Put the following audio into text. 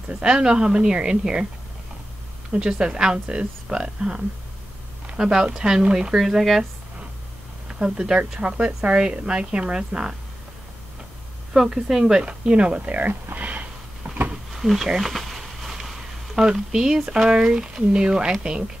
I don't know how many are in here. It just says ounces, but about 10 wafers, I guess, of the dark chocolate. Sorry, my camera is not focusing, but you know what they are, I'm sure. Oh, these are new, I think.